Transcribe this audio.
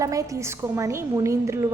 తీసుకోమని మునీంద్రులు.